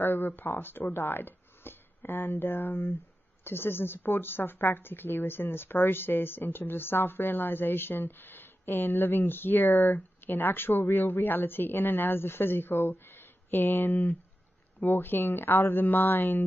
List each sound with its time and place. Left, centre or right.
0.0 s a woman's voice: left